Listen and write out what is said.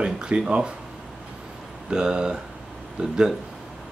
And clean off the dirt.